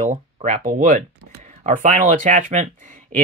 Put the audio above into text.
Grapplewood. Our final attachment